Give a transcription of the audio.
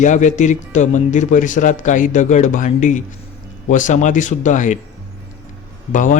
या व्यतिरिक्त मंदिर परिसरात काही दगड, भांडी व समाधीसुद्धा आहेत. भवानी.